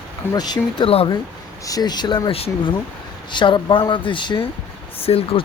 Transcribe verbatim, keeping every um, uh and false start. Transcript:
আমরা সীমিত লাভে সেই সেলাই মেশিনগুলো সারা বাংলাদেশে সেল করছি।